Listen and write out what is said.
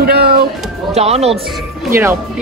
Donald's, you know,